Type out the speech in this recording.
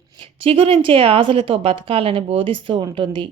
చిగురించే ఆశలతో బతకాలని బోధిస్తూ ఉంటుంది.